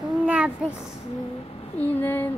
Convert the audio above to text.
いいね。